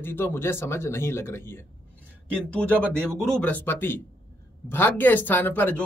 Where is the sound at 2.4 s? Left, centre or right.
Centre.